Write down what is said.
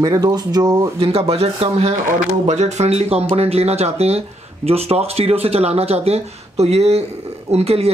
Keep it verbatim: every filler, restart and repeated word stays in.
मेरे दोस्त जो जिनका बजट कम है और वो budget friendly component लेना चाहते हैं, जो स्टॉक स्टीरियो से चलाना चाहते हैं, तो ये उनके लिए।